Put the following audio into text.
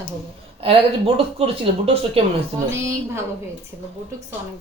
হলো। এর আগে যে বোটক্স করেছিল, বোটক্সটা কেমন হয়েছিল? অনেক ভালো হয়েছিল, বোটক্স অনেক।